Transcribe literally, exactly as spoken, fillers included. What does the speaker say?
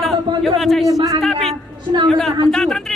एउटा चाहिँ स्थापित एउटा प्रजातान्त्रिक।